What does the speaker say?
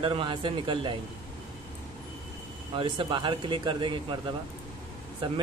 वहाँ से निकल जाएंगी और इसे बाहर क्लिक कर देंगे एक मरतबा। सबमिट।